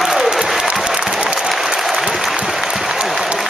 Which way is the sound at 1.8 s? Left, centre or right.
Centre.